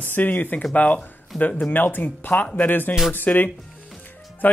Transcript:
City, you think about the melting pot that is New York City.